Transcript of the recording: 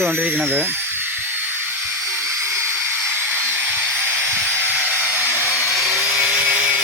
കൊണ്ടിരിക്കുന്നത്.